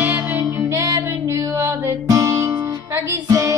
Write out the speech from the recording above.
Never knew all the things Rocky said.